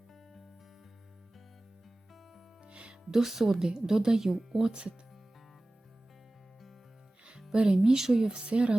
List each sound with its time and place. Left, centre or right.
2.6 s music: right
3.1 s a woman's voice: centre
4.7 s speech: right
7.5 s speech: centre
8.4 s speech: right